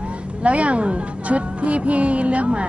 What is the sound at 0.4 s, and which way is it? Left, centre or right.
A woman's voice, right.